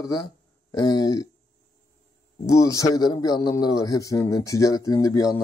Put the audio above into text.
Da bu sayıların bir anlamları var. Hepsinin ticaret dilinde bir anlam.